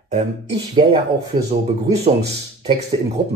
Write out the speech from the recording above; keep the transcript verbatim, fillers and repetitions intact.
Ähm, ich wäre ja auch für so Begrüßungstexte in Gruppen.